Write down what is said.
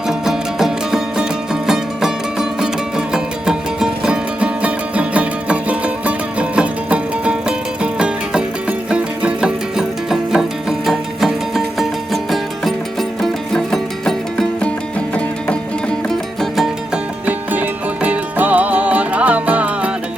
দেখে নদীর ঝড় আমার।